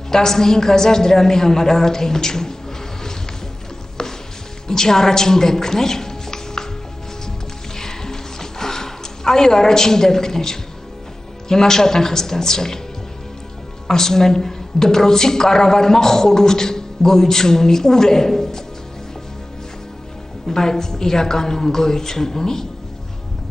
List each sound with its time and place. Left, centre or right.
0.1 s a woman's voice: centre
4.6 s a woman's voice: centre
7.7 s music: centre
11.4 s a woman's voice: centre
13.8 s a woman's voice: centre
20.4 s a woman's voice: centre